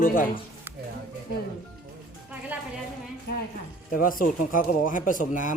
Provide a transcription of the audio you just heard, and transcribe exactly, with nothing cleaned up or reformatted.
ดูก่อน เออ ไปก็ลาไปแล้วใช่ไหม ใช่ค่ะ แต่ว่าสูตรของเขาก็บอกว่าให้ผสมน้ำ